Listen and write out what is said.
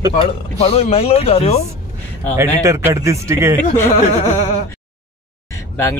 फाड़ू मैंगलोर जा रहे हो? Editor cut this, ठीक है।